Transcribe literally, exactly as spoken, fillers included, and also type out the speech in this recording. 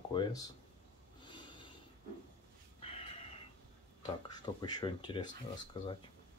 Q S. Так, что бы еще интересно рассказать.